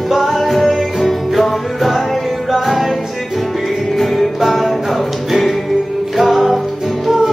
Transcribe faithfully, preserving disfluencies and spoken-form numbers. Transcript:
ไป ก่อนอะไรอะไรที่เปลี่ยนไปเอาหนึ่งคำ